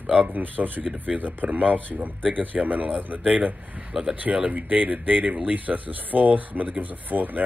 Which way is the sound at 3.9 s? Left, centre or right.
Centre.